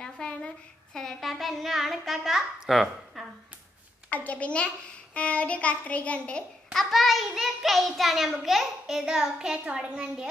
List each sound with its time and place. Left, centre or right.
0.0 s a sound: centre
0.9 s child singing: centre
4.1 s child singing: left
6.7 s child singing: centre
9.7 s a child's voice: centre